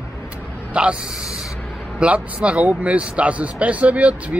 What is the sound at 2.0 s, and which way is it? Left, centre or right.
Speech, right.